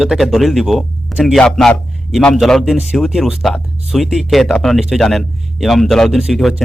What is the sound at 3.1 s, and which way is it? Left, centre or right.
Speech, centre.